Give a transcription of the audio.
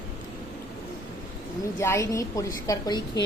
আমি যাইনি, পরিষ্কার করেই খেয়ে।